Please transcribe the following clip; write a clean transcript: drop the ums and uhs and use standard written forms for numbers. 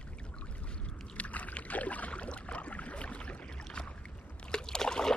(no speech)